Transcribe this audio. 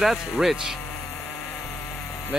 That? Rich.